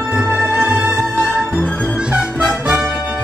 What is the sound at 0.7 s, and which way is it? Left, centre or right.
Music, right.